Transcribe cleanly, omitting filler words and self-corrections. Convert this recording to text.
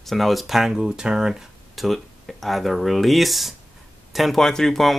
So now it's Pangu turn to either release 10.3.1